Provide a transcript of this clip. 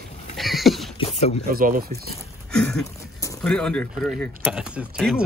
Get so mad. That was all face. Put it under. Put it right here.